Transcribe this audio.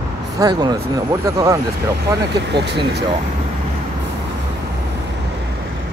最後のですね、上り坂があるんですけど、ここはね、結構きついんですよ。